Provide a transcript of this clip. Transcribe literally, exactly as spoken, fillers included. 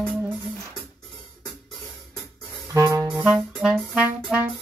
(no speech)